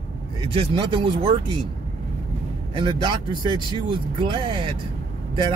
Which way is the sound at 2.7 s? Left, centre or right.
Right.